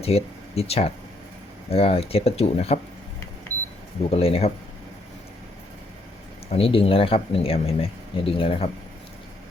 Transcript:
Test discharge แล้วก็ test ประจุนะครับ ดูกันเลยนะครับ ตอนนี้ดึงแล้วนะครับ 1 แอมป์เห็นไหมเนี่ยดึงแล้วนะครับ